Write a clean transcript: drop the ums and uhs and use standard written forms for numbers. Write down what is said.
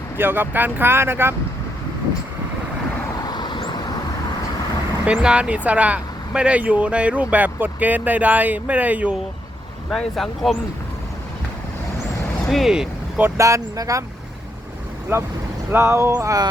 เกี่ยวกับการค้านะครับ เป็นงานอิสระไม่ได้อยู่ในรูปแบบกฎเกณฑ์ใด ๆ ไม่ได้อยู่ ในสังคม ที่กดดันนะครับ เรา